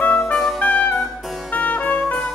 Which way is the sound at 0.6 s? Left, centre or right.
Left.